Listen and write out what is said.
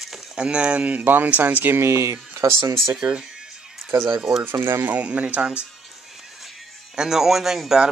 And then Bombing Signs gave me custom sticker because I've ordered from them many times. And the only thing bad